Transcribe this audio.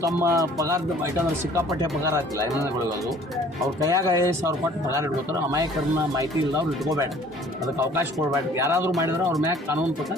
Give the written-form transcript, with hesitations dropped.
ತಮ್ಮ ಪಗಾರದ, ಯಾಕಂದ್ರೆ ಸಿಕ್ಕಾಪಟ್ಟೆ ಪಗಾರ ಆಯ್ತಿಲ್ಲ ಲೈನ್ಮನ್ಗಳಿಗೆ ಅದು. ಅವ್ರ ಕೈಯಾಗ 5,000 ಕೊಟ್ಟು ಪಗಾರ ಇಟ್ಕೋತಾರೆ. ಅಮಾಯಕರನ್ನ ಮಾಹಿತಿ ಇಲ್ಲ ಅವ್ರು ಇಟ್ಕೋಬೇಡ, ಅದಕ್ಕೆ ಅವಕಾಶ ಕೊಡಬೇಡ. ಯಾರಾದರೂ ಮಾಡಿದ್ರೆ ಅವ್ರ ಮ್ಯಾಗ ಕಾನೂನು ಪ್ರಕಾರ.